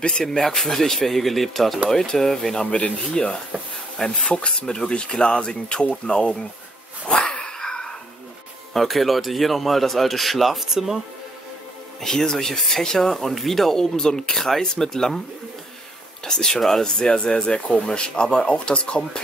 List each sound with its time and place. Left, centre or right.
0.2 s speech: centre; by 6.3 s left
7.1 s dog: left
7.5 s a sound: centre
8.7 s speech: centre
10.7 s speech: centre
12.0 s speech: centre
13.7 s speech: centre
16.3 s speech: left
16.8 s speech: left